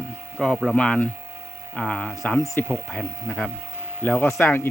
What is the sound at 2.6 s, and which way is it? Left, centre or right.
Speech, left.